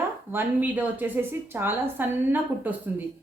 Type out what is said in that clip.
1 మీద వచ్చేసేసి చాలా సన్న కుట్టు వస్తుంది.